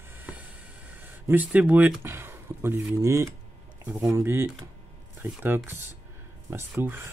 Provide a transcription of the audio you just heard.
Mustéboué, Olivini, Vrombi, Tritox, Mastouf,